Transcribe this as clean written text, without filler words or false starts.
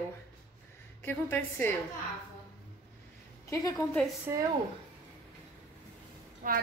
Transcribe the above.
O que aconteceu? O que que aconteceu?